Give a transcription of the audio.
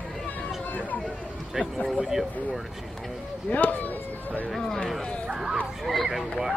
Yeah. Take Nora with you at 4, and if she's home, if she wants them to stay, they can stay. Or if she's okay with White.